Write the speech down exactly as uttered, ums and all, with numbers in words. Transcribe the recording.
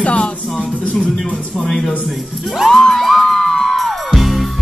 Song. Song, but this one's a new one. It's called Any of Those Things.